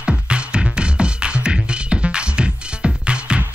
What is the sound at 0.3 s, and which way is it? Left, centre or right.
Music, right.